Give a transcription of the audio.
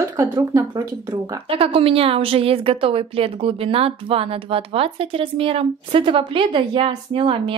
Четко друг напротив друга. Так как у меня уже есть готовый плед глубина 2 на 2,20 размером, с этого пледа я сняла